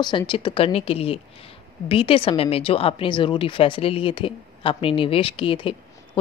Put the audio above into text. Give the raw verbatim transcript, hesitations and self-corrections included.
संचित करने के लिए बीते समय में जो आपने ज़रूरी फैसले लिए थे, आपने निवेश किए थे।